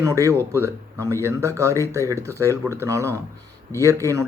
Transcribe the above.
ஒப்புதல். நம்ம எந்த காரியத்தை எடுத்து செயல்படுத்தினாலும் இயற்கையினுடைய.